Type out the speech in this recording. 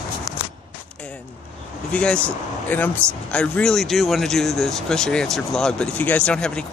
And if you guys, and I really do want to do this question and answer vlog, but if you guys don't have any